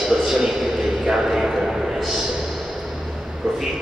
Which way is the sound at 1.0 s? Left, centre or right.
Centre.